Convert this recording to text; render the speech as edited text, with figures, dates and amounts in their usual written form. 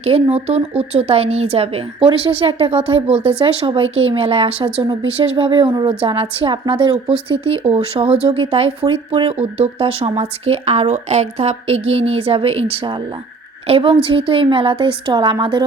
নতুন উচ্চতায় নিয়ে যাবে। পরিশেষে একটা কথাই বলতে চাই, সবাইকে এই মেলায় আসার জন্য বিশেষভাবে অনুরোধ জানাচ্ছি। আপনাদের উপস্থিতি ও সহযোগিতায় ফরিদপুরের উদ্যোক্তা সমাজকে আরও এক ধাপ এগিয়ে নিয়ে যাবে ইনশাআল্লাহ। এবং যেহেতু এই মেলাতে স্টল আমাদেরও।